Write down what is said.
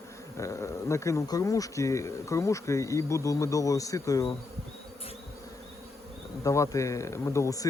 Накину кормушки і буду медовою ситою давати медову ситу.